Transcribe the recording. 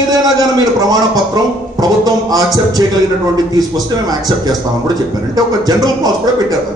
ఏదైనా కానీ మీరు ప్రమాణ పత్రం ప్రభుత్వం యాక్సెప్ట్ చేయగలిగినటువంటి తీసుకొస్తే మేము యాక్సెప్ట్ చేస్తామని కూడా చెప్పారు. అంటే ఒక జనరల్ క్లాస్ కూడా పెట్టారు.